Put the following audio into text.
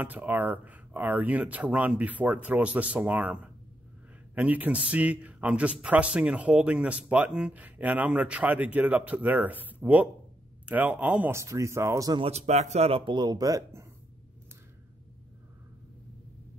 Our unit to run before it throws this alarm. And you can see I'm just pressing and holding this button, and I'm going to try to get it up to there. Whoop, well, almost 3,000. Let's back that up a little bit.